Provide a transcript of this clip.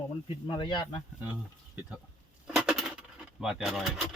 มันผิดมารยาทนะ เออปิดเถอะ ว่าแต่อร่อย